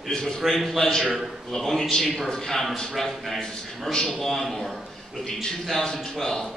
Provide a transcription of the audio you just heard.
It is with great pleasure the Livonia Chamber of Commerce recognizes Commercial Lawnmower with the 2012